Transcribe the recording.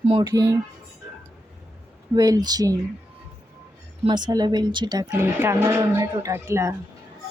मोठी वेलची, मसाला वेलची टाकली, कांदा टोमॅटो टाकला.